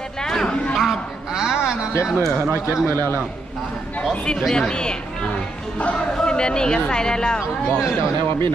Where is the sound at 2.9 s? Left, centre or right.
Right.